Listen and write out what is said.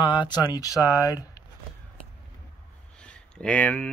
Knots on each side. And